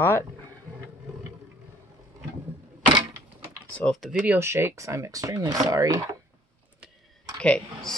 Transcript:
So if the video shakes, I'm extremely sorry. Okay,